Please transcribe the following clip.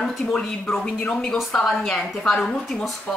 L'ultimo libro, quindi non mi costava niente fare un ultimo sforzo.